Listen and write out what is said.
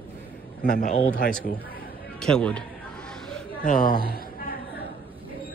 I'm at my old high school, Kentwood. Oh.